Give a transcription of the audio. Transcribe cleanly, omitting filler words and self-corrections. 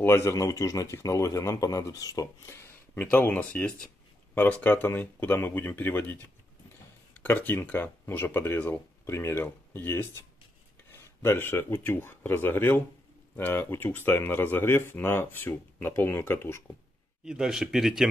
Лазерно-утюжная технология. Нам понадобится что? Металл у нас есть раскатанный, куда мы будем переводить. Картинка уже подрезал, примерил, есть. Дальше утюг разогрел. Утюг ставим на разогрев на всю, на полную катушку. И дальше, перед тем,